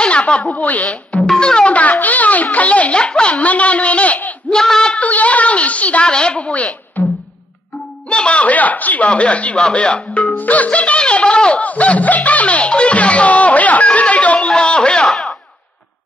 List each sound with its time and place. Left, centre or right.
0.0 s speech: left
0.8 s music: centre
1.8 s music: left
4.5 s speech: centre
4.9 s music: left
8.1 s speech: left
9.1 s music: left
9.6 s speech: centre
10.3 s music: left
14.5 s speech: centre
15.0 s speech: centre